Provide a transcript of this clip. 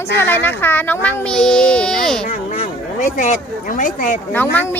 ชื่ออะไรนะคะ น้องมั่งมี นั่งนั่งยังไม่เสร็จยังไม่เสร็จ น้องมั่งมี